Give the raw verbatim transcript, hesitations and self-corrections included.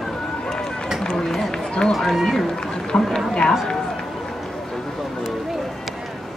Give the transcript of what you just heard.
Boyette still our leader with a comfortable gap.